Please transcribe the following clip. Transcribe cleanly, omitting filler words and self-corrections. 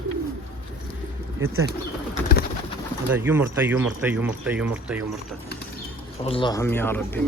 Yeter. Kadar yumurta yumurta yumurta yumurta yumurta. Allah'ım ya Rabbim.